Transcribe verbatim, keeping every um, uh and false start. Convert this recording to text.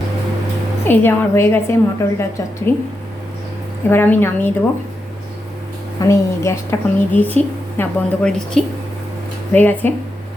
এই যে আমার হয়ে গেছে মটর ডাল চচ্চড়ি। এবার আমি নামিয়ে দেবো। আমি গ্যাসটা কমিয়ে দিয়েছি, না বন্ধ করে দিচ্ছি, হয়ে গেছে।